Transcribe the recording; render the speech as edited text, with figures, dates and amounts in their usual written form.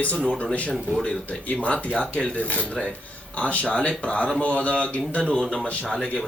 No donation board ಇರುತ್ತೆ. ಈ ಮಾತು ಯಾಕೆ ಹೇಳಿದೆ ಅಂತಂದ್ರೆ, ಆ ಶಾಲೆ ಪ್ರಾರಂಭವಾದಾಗಿಂದನೂ ನಮ್ಮ ಶಾಲೆಗೆ.